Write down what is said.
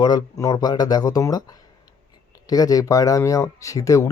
Overall নর পায়রাটা দেখো তোমরা, ঠিক আছে? এই পায়রা আমি শীতে।